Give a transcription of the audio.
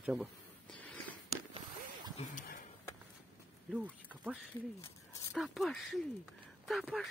Хотя бы. Люська, пошли. Да пошли. Да пошли.